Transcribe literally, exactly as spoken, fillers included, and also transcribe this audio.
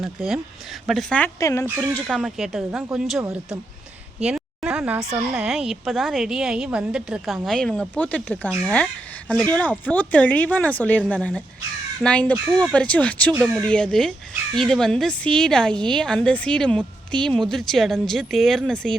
எனக்கு. But fact என்னன்னு புரிஞ்சுக்காமல் கேட்டது தான் கொஞ்சம் வருத்தம். என்ன, நான் சொன்னேன், இப்போ தான் ரெடியாகி வந்துட்டுருக்காங்க, இவங்க பூத்துட்ருக்காங்க. அந்த வீடியோவில் அவ்வளோ தெளிவாக நான் சொல்லியிருந்தேன். நான் நான் இந்த பூவை பறித்து வச்சு விட முடியாது, இது வந்து சீடாகி அந்த சீடு முத்தி முதிர்ச்சி அடைஞ்சு தேர்ன சீடு.